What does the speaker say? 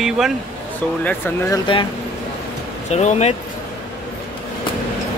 1। So let's अंदर चलते हैं। चलो अमित।